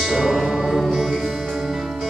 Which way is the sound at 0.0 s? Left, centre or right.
Centre.